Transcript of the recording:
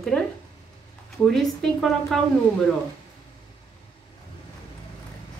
Por isso tem que colocar o número, ó.